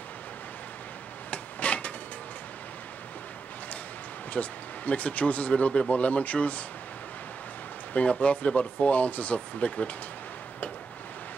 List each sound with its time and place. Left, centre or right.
1.3 s a sound: left
4.3 s speech: left
7.9 s speech: left